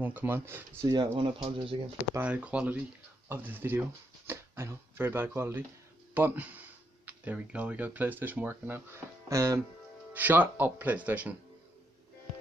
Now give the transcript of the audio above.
Won't come on. So yeah, I want to apologize again for the bad quality of this video. I know, very bad quality, but there we go, we got PlayStation working now. Shut up, PlayStation.